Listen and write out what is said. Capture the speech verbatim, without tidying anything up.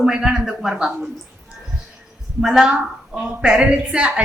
मेघा नंदकुमार बांगुल. मला पॅरेलिसचा.